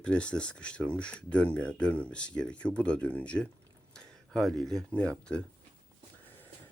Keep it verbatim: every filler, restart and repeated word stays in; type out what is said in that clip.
Presle sıkıştırılmış, dönmeye dönmemesi gerekiyor. Bu da dönünce haliyle ne yaptı?